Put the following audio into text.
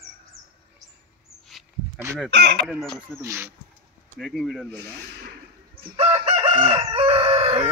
Continue అవుతుందా? ఇందాక వచ్చినట్టుంది కదా, మేకింగ్ వీడియోలు పెడదాం.